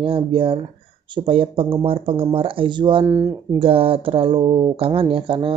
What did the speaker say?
Biar supaya penggemar-penggemar IZ*ONE nggak terlalu kangen ya, karena